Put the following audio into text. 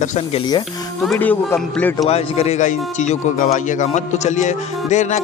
के लिए। तो वीडियो को कंप्लीट वॉच करिएगा, इन चीज़ों को गवाइएगा मत। तो चलिए देर ना।